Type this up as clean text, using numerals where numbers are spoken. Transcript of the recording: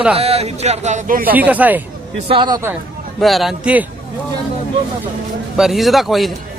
ही चार दात, दोन दात. ही कसं आहे? ही सहा दात आहे. बर, आणि ती? बर, हिचं दाखवा हिचं.